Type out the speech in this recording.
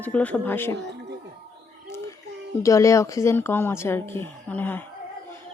মাছগুলো সব ভাসে। জলে অক্সিজেন কম আছে আর কি মনে হয়।